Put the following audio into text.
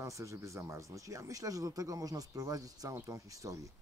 Szansę, żeby zamarznąć. Ja myślę, że do tego można sprowadzić całą tą historię.